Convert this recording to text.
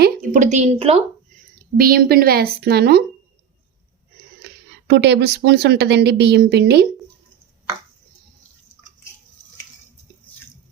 ఇప్పుడు దీంట్లో బియ్యం పిండి వేస్తున్నాను. 2 టేబుల్ స్పూన్స్ ఉంటుందండి బియ్యం పిండి.